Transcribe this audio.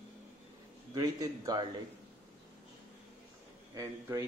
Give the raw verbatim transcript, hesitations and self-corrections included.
Grated garlic, and grated.